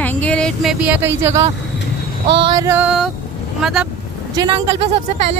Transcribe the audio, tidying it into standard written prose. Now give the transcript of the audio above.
महंगे रेट में भी है कई जगह। और मतलब जिन अंकल पे सबसे पहले